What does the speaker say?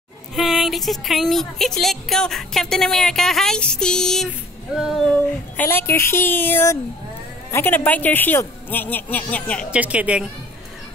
Hi, this is Carney. It's Lego Captain America. Hi, Steve. Hello. I like your shield. I'm gonna bite your shield. Nya, nya, nya, nya, nya. Just kidding.